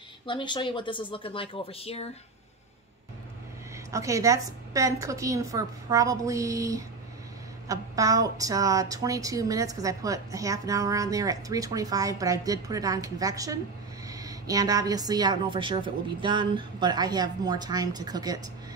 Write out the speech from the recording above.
Let me show you what this is looking like over here. Okay, that's been cooking for probably about 22 minutes because I put a half an hour on there at 325, but I did put it on convection. And obviously, I don't know for sure if it will be done, but I have more time to cook it.